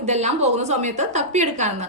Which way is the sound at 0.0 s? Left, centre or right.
Centre.